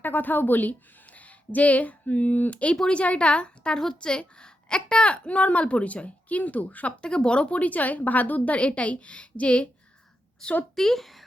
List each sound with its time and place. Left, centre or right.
0.0 s a woman's voice: left
7.0 s a woman's voice: centre
10.4 s speech: centre